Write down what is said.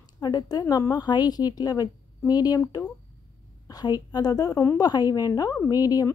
அடுத்து நம்ம ஹை ஹீட்டில் medium to high, அதாவது ரொம்ப ஹை வேண்டாம், மீடியம்.